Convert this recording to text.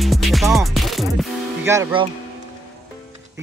It's on. You got it, bro.